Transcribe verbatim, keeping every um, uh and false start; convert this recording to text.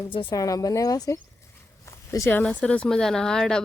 જો સાણા બનાવ્યા છે. પછી આના સરસ મજાના હારડા.